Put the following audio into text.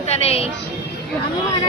নেই।